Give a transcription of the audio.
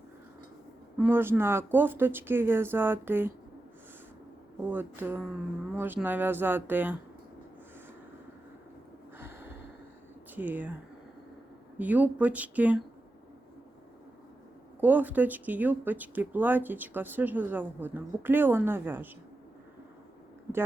Можна кофточки в'язати. От, можна в'язати ті юбочки, кофточки, юбочки, платічка, все що завгодно. Букле вона в'яже.